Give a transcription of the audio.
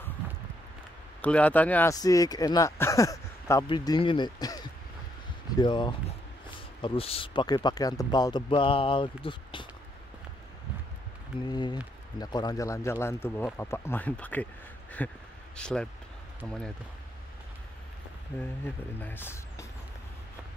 Kelihatannya asik, enak, tapi dingin nih. Ya harus pakai pakaian tebal-tebal gitu. Ini banyak orang jalan-jalan tuh, bapak-bapak main pakai sled namanya itu. Very nice.